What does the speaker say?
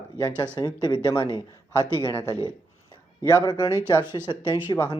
यांच्या संयुक्त विद्यमाने हाती घेण्यात आली आहेत. या प्रकरणी 487 वाहन.